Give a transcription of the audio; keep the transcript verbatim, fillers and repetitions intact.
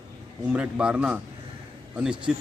ઉમરેઠ બારના અનિશ્ચિત.